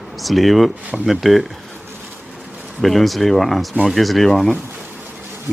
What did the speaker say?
Sleeve വന്നിട്ട് balloon സ്ലീവാണ്, smoky സ്ലീവാണ്.